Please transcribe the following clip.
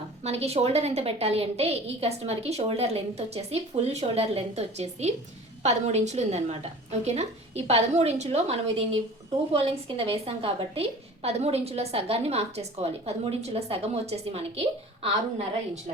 మనకి షోల్డర్ ఎంత పెట్టాలి అంటే ఈ కస్టమర్కి షోల్డర్ లెంత్ వచ్చేసి full shoulder length వచ్చేసి 13 ఇంచులు ఉందన్నమాట. ఓకేనా? ఈ 13 ఇంచులో మనం దీన్ని 2 ఫోల్డింగ్స్ కింద వేసాం కాబట్టి 13 ఇంచుల సగాన్ని మార్క్ చేసుకోవాలి. 13 ఇంచుల సగం వచ్చేసి మనకి 6.5 ఇంచులు.